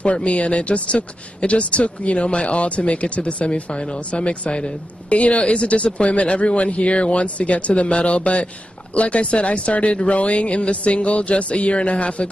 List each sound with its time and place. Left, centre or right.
0.0 s a man's voice: left